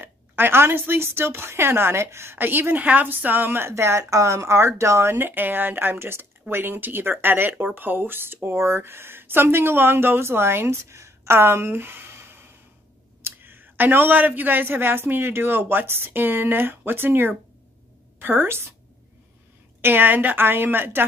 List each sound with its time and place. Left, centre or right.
0.0 s a woman's voice: right
19.8 s a woman's voice: right